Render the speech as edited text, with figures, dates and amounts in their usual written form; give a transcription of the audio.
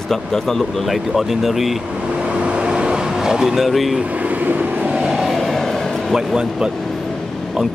Does not look like the ordinary white one, but on.